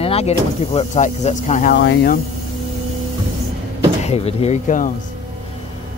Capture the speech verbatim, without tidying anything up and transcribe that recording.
And I get it when people are uptight because that's kind of how I am. David, here he comes.